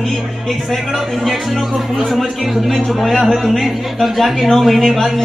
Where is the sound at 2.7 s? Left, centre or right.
Centre.